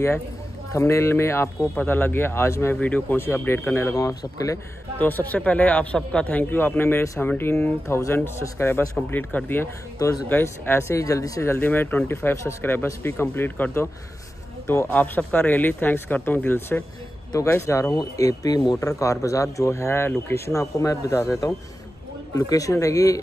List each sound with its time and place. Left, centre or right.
0.7 s speech: centre